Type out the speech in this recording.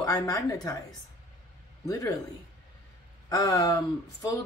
I magnetize, literally. Full